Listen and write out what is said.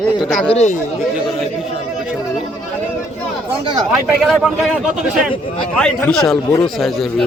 কত টাকা বিক্রি করা হয়। বিশাল বিশাল রুই, বিশাল বড় সাইজের রুই।